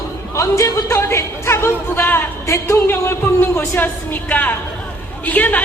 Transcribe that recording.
언제부터 사법부가 대통령을 뽑는 곳이었습니까? 이게